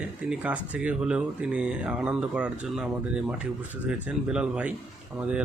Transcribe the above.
তিনি কাছ থেকে হলেও তিনি আনন্দ করার জন্য আমাদের এই মাঠে উপস্থিত হয়েছেন। বেলাল ভাই আমাদের।